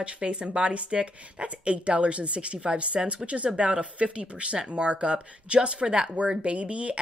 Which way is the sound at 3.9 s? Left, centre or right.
Right.